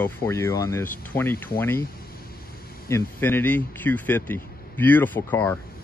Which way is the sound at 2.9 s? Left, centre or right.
Centre.